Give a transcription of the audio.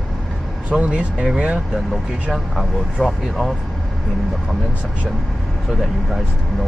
So this area, the location, I will drop it off in the comment section so that you guys know.